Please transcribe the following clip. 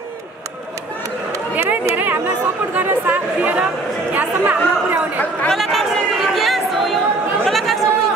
धेरै धेरै हामीलाई सपोर्ट गरेर साथ दिएर यहाँसम्म हामीलाई पुर्याउने। कलाकार सङ्घको इतिहास हो यो। कलाकार सङ्घको।